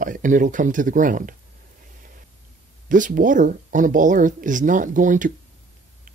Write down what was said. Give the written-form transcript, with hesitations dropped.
And it'll come to the ground. This water on a ball earth is not going to